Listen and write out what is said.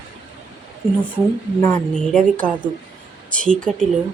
నువ్వు నా నీడవి కాదు, చీకటిలో.